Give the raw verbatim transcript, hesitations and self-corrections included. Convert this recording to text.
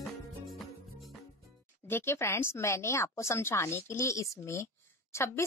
देखिए फ्रेंड्स, मैंने आपको समझाने के लिए इसमें छब्बीस।